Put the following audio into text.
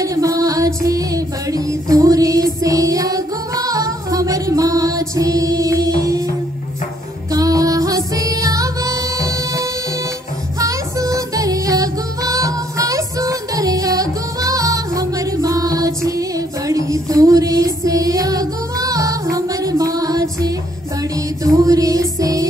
माझे, बड़ी दूरे से अगुआ हमर माझे। कहाँ से आवे हाय सुंदर अगुआ, हाय सुंदर अगुआ हमर माझे, बड़ी दूरे से अगुआ हमर माझे, बड़ी दूरे से।